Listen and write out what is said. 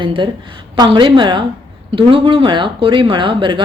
नंतर पांगळेमळा, धुळुबुळूमळा, कोरेमळा, बरगा.